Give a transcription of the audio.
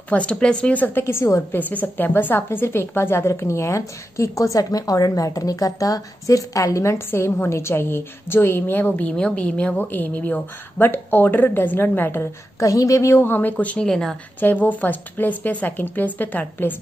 First place पे भी हो सकता है, किसी और प्लेस पे हो सकता है। बस आपने सिर्फ एक बात याद रखनी है कि इक्वल सेट में ऑर्डर मैटर नहीं करता, सिर्फ एलिमेंट सेम होने चाहिए। जो ए में है वो बी में हो, बी में है वो ए में भी हो, but order does not matter. कहीं पे भी हो हमें कुछ नहीं लेना, चाहे वो फर्स्ट प्लेस पे, सेकंड प्लेस पे, थर्ड प्लेस।